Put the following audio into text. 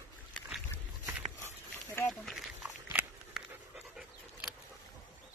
Рядом.